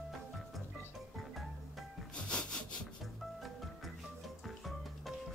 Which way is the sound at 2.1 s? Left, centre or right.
Centre.